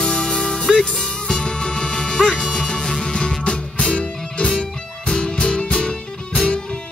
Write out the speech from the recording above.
Mix. Mix.